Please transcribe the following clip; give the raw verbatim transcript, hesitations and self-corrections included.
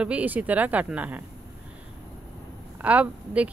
भी इसी तरह काटना है। अब देखिए।